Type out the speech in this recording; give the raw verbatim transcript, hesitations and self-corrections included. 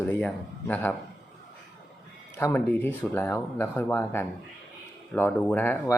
หรือยังนะครับ ถ้ามันดีที่สุดแล้วแล้วค่อยว่ากัน รอดูนะฮะว่า